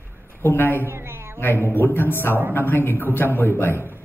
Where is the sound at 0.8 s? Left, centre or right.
Right.